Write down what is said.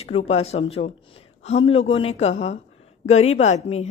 कृपा समझो। हम लोगों ने कहा, गरीब आदमी।